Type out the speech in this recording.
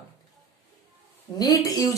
NEET.